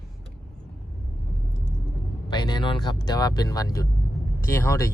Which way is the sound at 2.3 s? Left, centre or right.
Centre.